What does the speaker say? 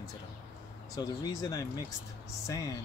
Into them. So the reason I mixed sand